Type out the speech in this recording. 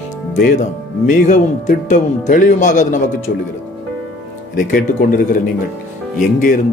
வேதம் மிகவும் திட்டமும் தெளிவுமாக அது நமக்கு சொல்லுகிறது. இதை கேட்டுக்கொண்டிருக்கிற நீங்கள் எங்கே இருந்து